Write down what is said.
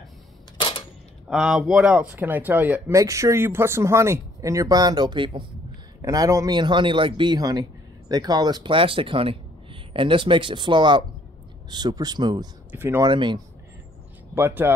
What else can I tell you? Make sure you put some honey in your Bondo, people. And I don't mean honey like bee honey. They call this plastic honey. And this makes it flow out super smooth, if you know what I mean. But